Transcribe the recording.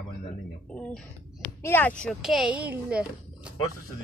Vi lascio che il Forse.